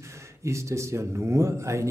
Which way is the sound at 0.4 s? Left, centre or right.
Right.